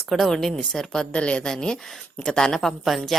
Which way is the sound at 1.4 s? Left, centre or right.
Centre.